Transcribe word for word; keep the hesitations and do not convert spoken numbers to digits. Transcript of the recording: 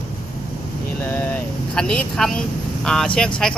นี่เลย คันนี้ทำอ่าเช็คใช้